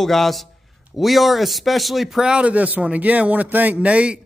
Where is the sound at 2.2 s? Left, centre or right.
Right.